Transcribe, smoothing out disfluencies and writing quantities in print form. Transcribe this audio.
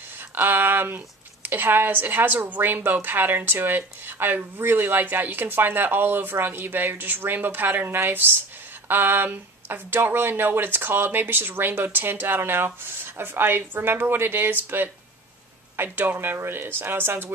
It has a rainbow pattern to it. I really like that. You can find that all over on eBay, just rainbow pattern knives. I don't really know what it's called. Maybe it's just rainbow tint. I don't know. I remember what it is, but I don't remember what it is. I know it sounds weird.